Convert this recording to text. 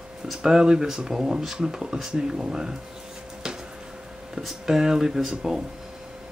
That's barely visible. I'm just going to put this needle away. That's barely visible.